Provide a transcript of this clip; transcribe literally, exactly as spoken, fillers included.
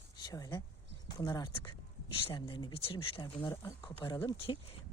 Şöyle bunlar artık işlemlerini bitirmişler. Bunları koparalım ki.